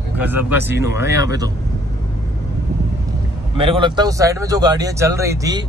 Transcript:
गजब का सीन हुआ है यहाँ पे तो। मेरे को लगता है उस साइड में जो गाड़ियां चल रही थी।